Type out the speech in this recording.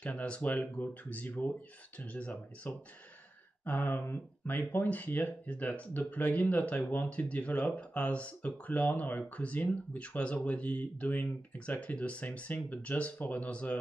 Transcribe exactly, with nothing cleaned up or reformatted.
can as well go to zero if changes are made. So um, my point here is that the plugin that I wanted to develop has a clone or a cousin, which was already doing exactly the same thing, but just for another.